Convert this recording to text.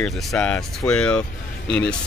Here's a size 12, and it's